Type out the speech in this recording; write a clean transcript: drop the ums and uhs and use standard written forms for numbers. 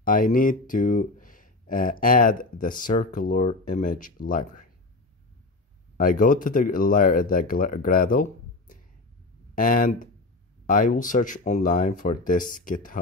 I need to add the circular image library. I go to the Gradle and I will search online for this